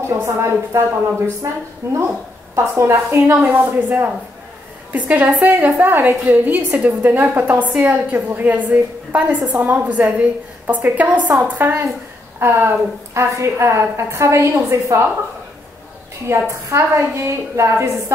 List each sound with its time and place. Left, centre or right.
0.0 s a woman's voice: right
2.5 s a woman's voice: right
3.5 s a woman's voice: right
16.3 s a woman's voice: right